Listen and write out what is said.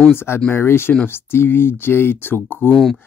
Admiration of Stevie J to groom.